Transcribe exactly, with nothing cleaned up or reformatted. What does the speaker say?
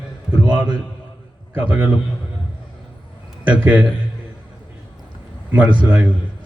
ഒരുപാട് കഥകളും ഒക്കെ മനസ്സിലായത്.